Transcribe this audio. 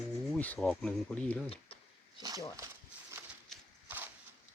ยศอกหนึ่งพอดีเลย สุดยอด